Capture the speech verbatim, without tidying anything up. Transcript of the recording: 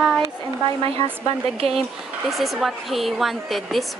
Guys, and buy my husband the game. This is what he wanted. This.